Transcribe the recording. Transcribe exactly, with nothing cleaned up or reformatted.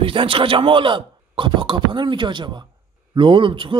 Birden çıkacağım oğlum. Kapak kapanır mı ki acaba? La oğlum çıkar.